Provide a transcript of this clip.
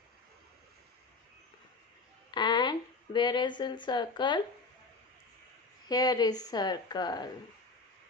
And where is in circle? Here is circle.